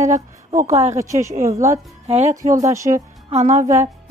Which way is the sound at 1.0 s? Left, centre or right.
Centre.